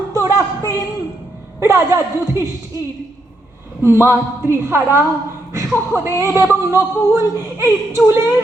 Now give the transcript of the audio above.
রাখতেন রাজা যুধিষ্ঠির। মাতৃহারা সহদেব এবং নকুল এই চুলের।